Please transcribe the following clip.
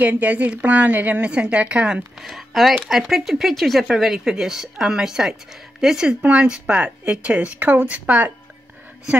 Again, Desi the Blonde at MSN.com. All right, I put the pictures up already for this on my site. This is Blind Spot. It says Cold Spot.